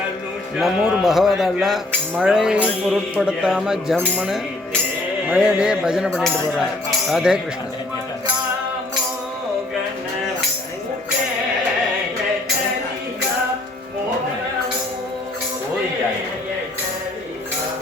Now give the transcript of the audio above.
நம்ம ஊர் பகவதாலாம் மழையையும் பொருட்படுத்தாமல் ஜம்முன்னு மழையிலேயே பஜனை பண்ணிட்டு போகிறாங்க. ராதே கிருஷ்ணன்.